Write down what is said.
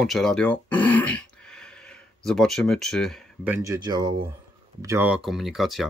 Włączę radio. Zobaczymy, czy będzie działała komunikacja.